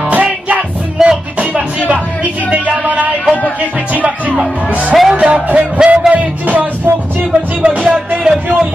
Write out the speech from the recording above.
戦略スモークチバチバ、生きてやまないここキープチバチバ。そうだ、健康が一番、スモークチバチバやっている病院。